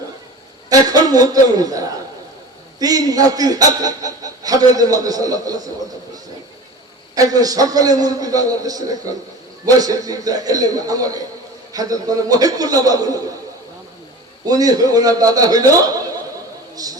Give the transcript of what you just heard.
এখন মুহূর্তে যারা তিন নাতির হাতে হাটের যে মাদ্রাসা আল্লাহ তাআলা সুপর্দ করছেন, একজন সকলে মুরব্বী বাংলাদেশের এখন বয়সের দিক দিয়ে এলেম আমলে হাজরত মানে মহিবুল্লাহ বাবু, উনি ওনার দাদা হইল।